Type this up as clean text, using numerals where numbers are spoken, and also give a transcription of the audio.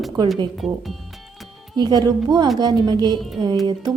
ರುಬ್ಕೊಳ್ಬೇಕು. ಈಗ ರುಬ್ಬುವಾಗ ನಿಮಗೆ ತುಂಬ.